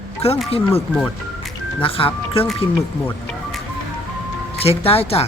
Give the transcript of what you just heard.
เครื่องพิมพ์หมึกหมด นะครับ เครื่องพิมพ์หมึกหมด เช็คได้จาก